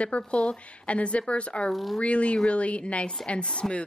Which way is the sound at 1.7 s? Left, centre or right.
Centre.